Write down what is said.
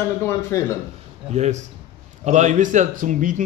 Kann ich nur empfehlen. Yes. Aber ihr wisst ja, zum Mieten.